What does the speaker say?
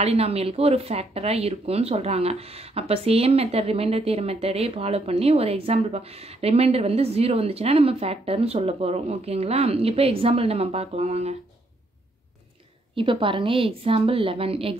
பாலினாமியலுக்கு ஒரு ஃபேக்டராக இருக்கும்னு சொல்கிறாங்க. அப்போ same method, reminder theorem மெத்தடே follow பண்ணி ஒரு எக்ஸாம்பிள், ரிமைண்டர் வந்து 0 வந்துச்சுன்னா நம்ம ஃபேக்டர்னு சொல்ல போகிறோம். ஓகேங்களா? இப்போ எக்ஸாம்பிள் நம்ம பார்க்கலாம் வாங்க. இப்போ பாருங்கள், எக்ஸாம்பிள் 11.